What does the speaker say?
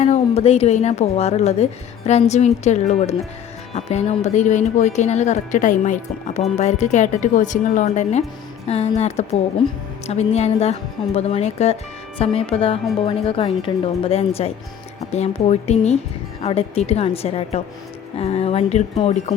ഞാൻ 9:20-നാണ് പോവാറുള്ളത്. ഒരു 5 മിനിറ്റേ ഉള്ളൂ ഇവിടുന്ന്. അപ്പോൾ ഞാൻ 9:20-ന് പോയി കഴിഞ്ഞാൽ കറക്റ്റ് ടൈമായിരിക്കും. അപ്പോൾ 9:30-ക്ക് കേട്ടിട്ട് കോച്ചിങ് ഉള്ളതുകൊണ്ട് തന്നെ നേരത്തെ പോകും. അപ്പോൾ ഇന്ന് ഞാനിതാ 9 മണിയൊക്കെ സമയം ഇപ്പോൾ ഇതാ 9 മണിയൊക്കെ കഴിഞ്ഞിട്ടുണ്ട്, 9:05 ആയി. അപ്പോൾ ഞാൻ പോയിട്ട് ഇനി അവിടെ എത്തിയിട്ട് കാണിച്ചു തരാം കേട്ടോ. വണ്ടി ഓടിക്കും.